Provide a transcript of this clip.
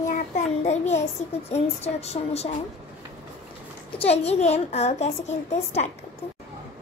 यहाँ पे अंदर भी ऐसी कुछ इंस्ट्रक्शन है शायद। तो चलिए गेम कैसे खेलते हैं स्टार्ट करते हैं।